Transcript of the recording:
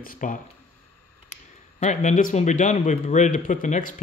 Spot. All right, and then this one will be done. We'll be ready to put the next